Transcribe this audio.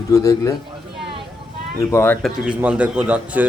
Video দেখলে। এরপর আরেকটা 30 মাল দেখো যাচ্ছে।